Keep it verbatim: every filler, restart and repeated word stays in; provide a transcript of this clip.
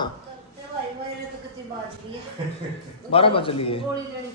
बारह बज लिए। गोली लेनी।